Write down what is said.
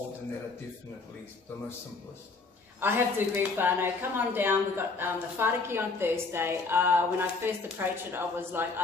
In that are definitely the most simplest. I have to agree, whānau. Come on down. We've got the whāriki on Thursday. When I first approached it, I was like,